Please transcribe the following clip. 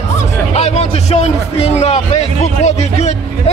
I want to show in Facebook what you do it.